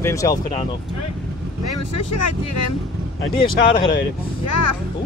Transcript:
Heb je hem zelf gedaan nog? Nee, mijn zusje rijdt hierin. En die heeft schade gereden? Ja.